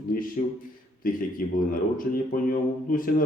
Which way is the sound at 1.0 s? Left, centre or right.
Left.